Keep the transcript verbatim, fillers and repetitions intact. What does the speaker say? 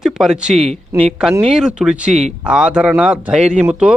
పరిచి నీ కన్నీరు తుడిచి ఆదరణ ధైర్యముతో.